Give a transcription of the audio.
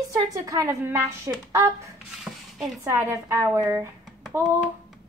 Start to kind of mash it up inside of our bowl.